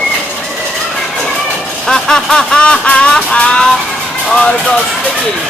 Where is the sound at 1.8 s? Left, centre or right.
Centre.